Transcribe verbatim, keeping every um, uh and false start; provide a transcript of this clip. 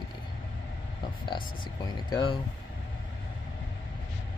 How fast is it going to go?